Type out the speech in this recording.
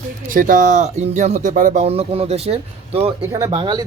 সেটা ইন্ডিয়ান হতে পারে বা অন্য কোনো দেশের। তো এখানে বাঙালি।